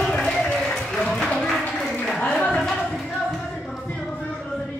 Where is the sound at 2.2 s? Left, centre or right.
Centre.